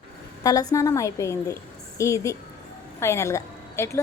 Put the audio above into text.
తలస్నానం అయిపోయింది. ఇది ఫైనల్గా ఎట్లు.